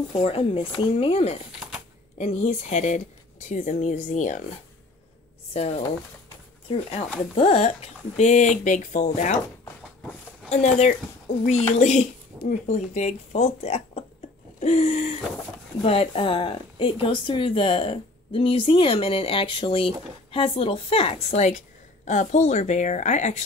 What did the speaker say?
For a missing mammoth, and he's headed to the museum. So throughout the book, big, big fold out. Another really, really big fold out. But it goes through the museum, and it actually has little facts like a polar bear.